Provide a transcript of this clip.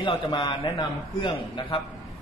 เราจะมาแนะนำเครื่องนะครับ